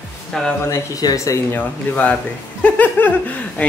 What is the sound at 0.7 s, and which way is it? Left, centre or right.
Speech, left.